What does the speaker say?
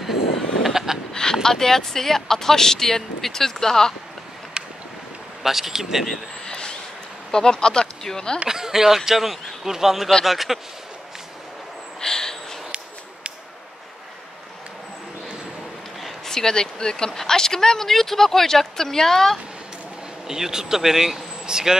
ADAC'ye ataş diyen bir Türk daha. Başka kim dediydi? Babam adak diyor ona. Yok canım, kurbanlık adak. Sigara reklam. Aşkım, ben bunu YouTube'a koyacaktım ya. YouTube'da beni sigara